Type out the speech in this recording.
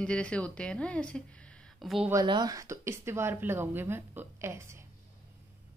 पिंजरे से होते हैं ना ऐसे, वो वाला, तो इस दीवार पे लगाऊंगी मैं, तो ऐसे।